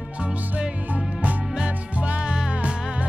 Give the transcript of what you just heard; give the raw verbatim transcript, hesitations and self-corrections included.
To say that's fine.